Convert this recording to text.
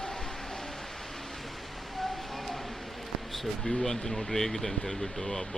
So view ಅಂತ ನೋಡ್ರಿ ಹೇಗಿದೆ ಅಂತ ಹೇಳ್ಬಿಟ್ಟು. ಹಬ್ಬ.